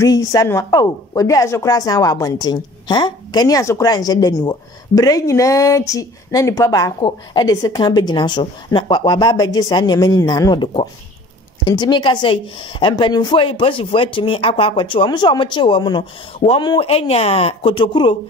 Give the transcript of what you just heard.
Yi sanoa oh, wɔdwa so koraa san wɔ abɔnten ha, kanea so koraa nhyɛ da ni hɔ. Berɛ nyinaa akyi na nipa baako de sekan bɛgyina so na waba abɛgye saa nneɛma nyinaa na ɔde kɔ. Nti meka sɛ mpanimfoɔ yi, polisifoɔ atumi akɔkye wɔn nso. A wɔkye wɔn no, wɔn anya kotokuro.